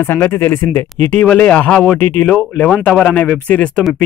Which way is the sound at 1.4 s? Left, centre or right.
Left.